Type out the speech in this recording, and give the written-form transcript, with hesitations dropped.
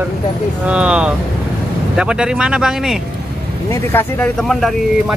Oh. Dapat dari mana Bang ini? Ini dikasih dari teman dari.